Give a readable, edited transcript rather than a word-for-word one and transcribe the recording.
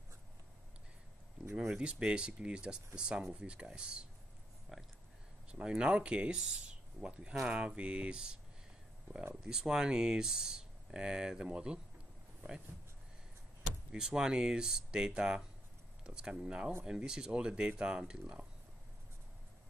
And remember, this basically is just the sum of these guys, right? So now in our case, what we have is, well, this one is the model, right? This one is data that's coming now, and this is all the data until now.